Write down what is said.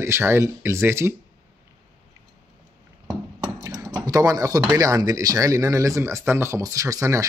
الاشعال الذاتي. وطبعا اخد بالي عند الاشعال ان أنا لازم استنى 15 ثانية.